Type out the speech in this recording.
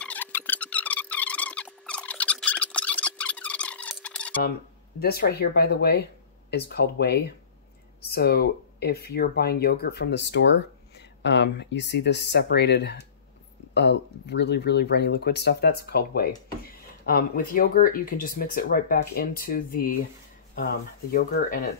This right here, by the way, is called whey. So if you're buying yogurt from the store, you see this separated, really, really runny liquid stuff. That's called whey. With yogurt, you can just mix it right back into the yogurt, and